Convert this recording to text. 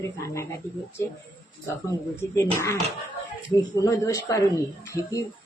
কান্নাকাটি করছে। তখন বলছি যে না, তুমি কোনো দোষ করোনি, ঠিকই।